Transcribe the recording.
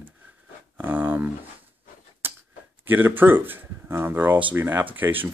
get it approved. There will also be an application